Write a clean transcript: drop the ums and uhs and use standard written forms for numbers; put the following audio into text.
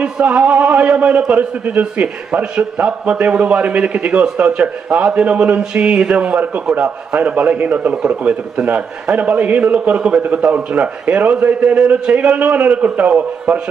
సహాయమైన పరిస్థితి చూసి పరిశుద్ధాత్మ దేవుడు వారి మీదకి దిగి వస్తా వచ్చాడు. ఆ దినము నుంచి ఈ దినం వరకు కూడా ఆయన బలహీనతల కొరకు వెతుకుతున్నాడు. ఆయన బలహీనుల కొరకు వెతుకుతా ఉంటున్నాడు. ఏ రోజైతే నేను చేయగలను అని అనుకుంటావో పరిశుద్ధ